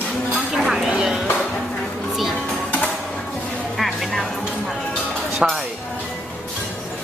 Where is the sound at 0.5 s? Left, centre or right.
Centre.